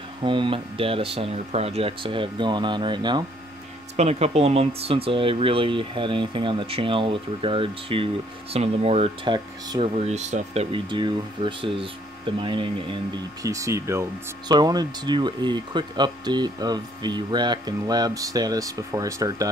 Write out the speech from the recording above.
home data center projects I have going on right now. It's been a couple of months since I really had anything on the channel with regard to some of the more tech servery stuff that we do versus the mining and the PC builds. So I wanted to do a quick update of the rack and lab status before I start